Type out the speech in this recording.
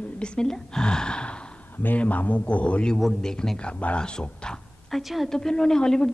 बिस्मिल्लाह। मेरे मामू को हॉलीवुड देखने का बड़ा शौक था। अच्छा, तो फिर उन्होंने हॉलीवुड।